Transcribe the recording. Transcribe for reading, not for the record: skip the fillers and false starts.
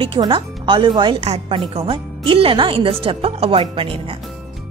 பிடிக்கும்னா olive oil add பண்ணிக்கோங்க, இல்லைனா இந்த ஸ்டெப்பை அவாய்ட் பண்ணிடுங்க.